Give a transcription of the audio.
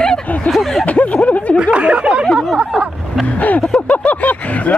¿Qué están haciendo?